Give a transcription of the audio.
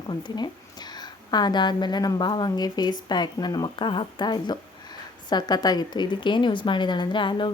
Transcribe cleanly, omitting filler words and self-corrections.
ಮಾಡ್ಕೊತೀನಿ. ಅದಾದಮೇಲೆ ನಮ್ಮ ಭಾವಂಗೆ ಫೇಸ್ ಪ್ಯಾಕ್ನ ನಮ್ಮ ಅಕ್ಕ ಹಾಕ್ತಾಯಿದ್ಲು, ಸಖತ್ತಾಗಿತ್ತು. ಇದಕ್ಕೇನು ಯೂಸ್ ಮಾಡಿದ್ದಾಳೆ ಅಂದರೆ ಆಲೋ.